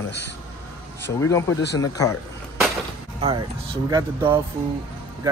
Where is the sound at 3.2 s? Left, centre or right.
Centre.